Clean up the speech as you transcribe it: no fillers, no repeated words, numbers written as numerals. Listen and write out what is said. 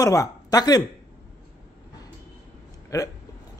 করবা। তাকরিম।